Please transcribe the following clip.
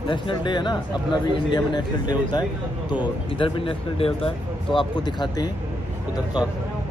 National day है ना, अपना भी इंडिया में नेशनल डे होता है, तो इधर भी नेशनल डे होता है, तो आपको दिखाते हैं उधर का।